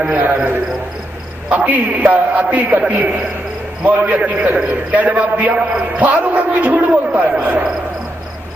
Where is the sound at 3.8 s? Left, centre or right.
Right.